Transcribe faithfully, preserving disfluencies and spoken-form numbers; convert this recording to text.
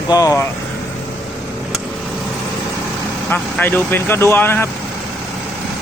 ก็ อ่ะใครดูเป็นก็ดูเอานะครับ